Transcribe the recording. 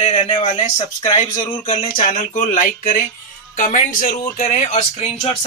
रहने वाले हैं। सब्सक्राइब जरूर कर लें चैनल को, लाइक करें, कमेंट जरूर करें और स्क्रीनशॉट।